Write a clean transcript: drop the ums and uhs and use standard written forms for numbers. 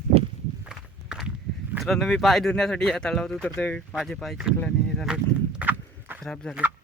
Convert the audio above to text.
मित्रांनो, मी पाय धुण्यासाठी या तलावात उतरतोय. माझे पाय चिखलाने हे झाले, खराब झाले.